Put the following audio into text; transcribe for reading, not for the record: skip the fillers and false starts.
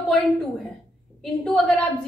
0.2 है, इंटू अगर आप